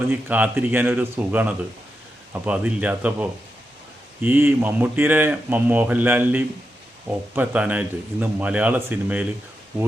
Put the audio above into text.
പറഞ്ഞ് കാത്തിരിക്കാനൊരു സുഖമാണത്. അപ്പോൾ അതില്ലാത്തപ്പോൾ ഈ മമ്മൂട്ടിയുടെ മോഹൻലാലിന്റെയും ഒപ്പെത്താനായിട്ട് ഇന്ന് മലയാള സിനിമയിൽ.